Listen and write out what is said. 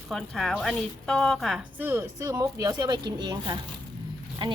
ขอนขาว อันนี้ต่อค่ะ ซื้อมกเดียวเสียไปกินเองค่ะ